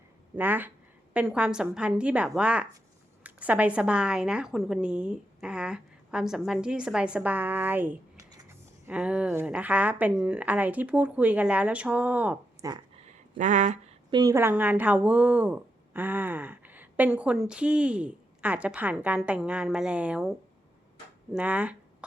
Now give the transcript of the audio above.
นะเป็นความสัมพันธ์ที่แบบว่า สบายๆนะคนคนนี้นะคะความสัมพันธ์ที่สบายๆ เออนะคะเป็นอะไรที่พูดคุยกันแล้วแล้วชอบนะ นะคะมีพลังงาน Tower เป็นคนที่อาจจะผ่านการแต่งงานมาแล้ว นะ